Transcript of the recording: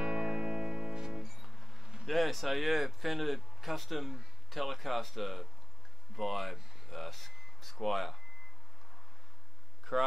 Yeah, so yeah, Fender Custom Telecaster vibe, Squier.